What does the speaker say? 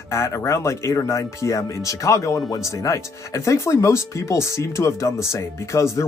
at around like 8 or 9 p.m. in Chicago on Wednesday night. And thankfully most people seem to have done the same because there